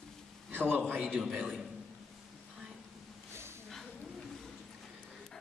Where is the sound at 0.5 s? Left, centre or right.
Right.